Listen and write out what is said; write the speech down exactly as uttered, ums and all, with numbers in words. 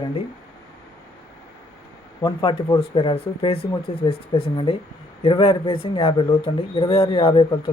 అండి. One forty four square yards. Facing వచ్చేసి west facing అండి. ఇరవై ఆరు ఫేసింగ్, యాభై లోతు అండి. ఇరవై ఆరు యాభై కొలతలు.